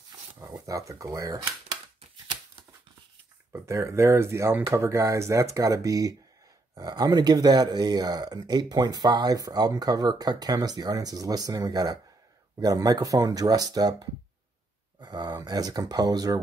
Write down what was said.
without the glare. But there is the album cover, guys. That's got to be, I'm going to give that an 8.5 for album cover. Cut Chemist, the audience is listening. We got a microphone dressed up as a composer.